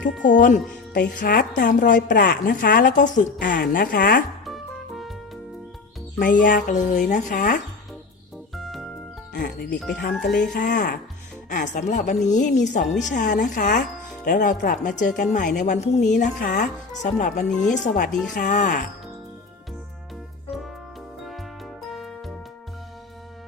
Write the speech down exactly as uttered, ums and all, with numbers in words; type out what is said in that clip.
ทุกคนไปคัดตามรอยประนะคะ แล้วก็ฝึกอ่านนะคะ ไม่ยากเลยนะคะ อ่ะเด็กๆไปทำกันเลยค่ะอ่ะสำหรับวันนี้มีสองวิชานะคะ แล้วเรากลับมาเจอกันใหม่ในวันพรุ่งนี้นะคะสำหรับวันนี้สวัสดีค่ะ